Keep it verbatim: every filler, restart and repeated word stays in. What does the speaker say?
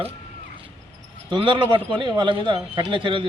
తొందరలో పట్టుకొని వాళ్ళ మీద కఠిన చర్యలు.